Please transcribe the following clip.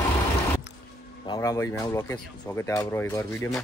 राम राम भाई, मैं हूँ लोकेश, स्वागत है आपरो एक और वीडियो में।